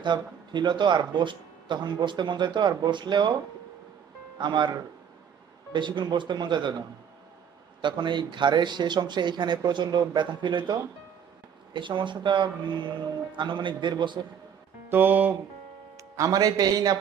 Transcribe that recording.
ব্যথা ফিল হতো, আর তখন বসতে মন চাইতো, আর বসলেও আমার বেশিক্ষণ বসতে মন চাইতো না। তখন এই ঘাড়ের শেষ অংশে এইখানে প্রচণ্ড ব্যথা ফিল হতো। এই সমস্যাটা আনুমানিক 1.5 বছর। তো আমার এই পেইন।